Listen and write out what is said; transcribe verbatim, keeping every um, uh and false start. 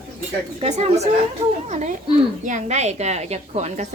ก็ซ้ำสูงทุ่งอะไร อืม อย่างได้ก็อยากขอนก็